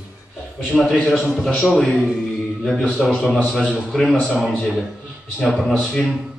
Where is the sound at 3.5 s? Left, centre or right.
Left.